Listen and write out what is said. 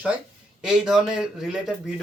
এই ধরনের related video.